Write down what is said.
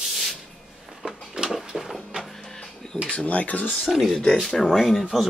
We're gonna get some light because it's sunny today. It's been raining. It's supposed to